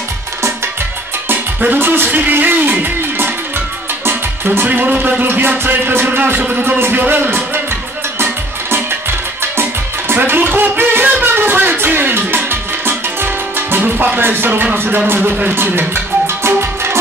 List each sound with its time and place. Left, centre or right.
1.3 s speech: right
4.6 s speech: right
5.2 s music: right
6.0 s speech: right
6.8 s music: right
9.4 s music: right